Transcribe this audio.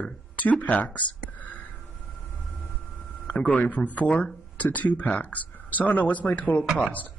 2 packs. I'm going from 4 to 2 packs. So I know what's my total cost.